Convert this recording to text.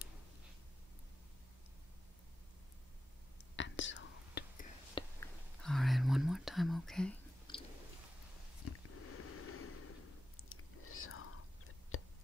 And soft. Good. All right, one more time, okay? Soft.